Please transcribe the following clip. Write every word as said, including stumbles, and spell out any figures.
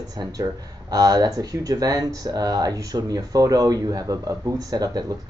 Center. Uh, that's a huge event. Uh, you showed me a photo. You have a, a booth set up that looks